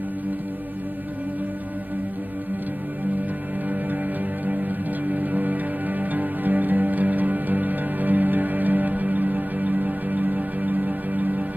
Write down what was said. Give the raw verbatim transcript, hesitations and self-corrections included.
(no speech)